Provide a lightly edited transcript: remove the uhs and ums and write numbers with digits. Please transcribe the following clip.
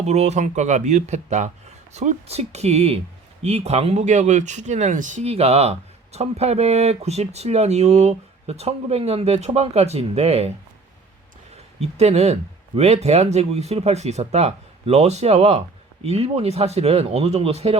으로 성과가 미흡했다. 솔직히 이 광무개혁을 추진하는 시기가 1897년 이후 1900년대 초반까지인데 이때는 왜 대한제국이 수립할 수 있었다? 러시아와 일본이 사실은 어느 정도 세력